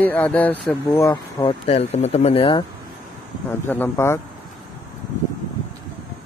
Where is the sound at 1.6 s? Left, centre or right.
Left.